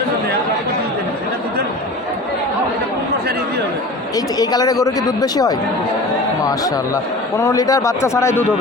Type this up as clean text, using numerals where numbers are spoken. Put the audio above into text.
এই কালারের গরু কি দুধ বেশি হয়? মাশাআল্লাহ, 15 লিটার বাচ্চা ছাড়াই দুধ হবে।